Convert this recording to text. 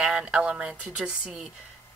Element to just see.